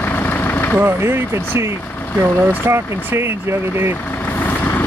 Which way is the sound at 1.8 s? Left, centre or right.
Left.